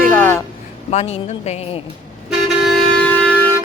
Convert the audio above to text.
가 많이 있는데.